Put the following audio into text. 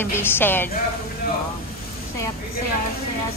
Be shared. แซ่บแซ่บแซ่บ.